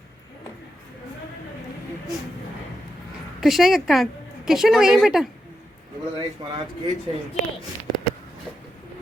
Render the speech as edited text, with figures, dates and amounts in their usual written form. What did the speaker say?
కృష్ణయ్య, కిషన్ ఏం బేటా? గణేష్ మహారాజ్ కి జై.